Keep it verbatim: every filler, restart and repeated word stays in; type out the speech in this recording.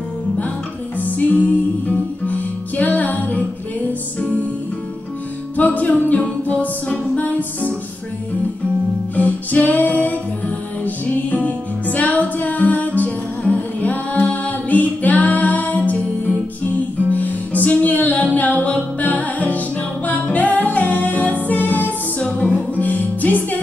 Uma prece que ela regresse, porque eu não posso mais sofrer. Chega de saudade, a realidade que sem ela não há paz, não há beleza, só tristeza.